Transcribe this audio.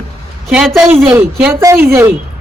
ખેંચાઈ જઈ, ખેંચાઈ જઈ.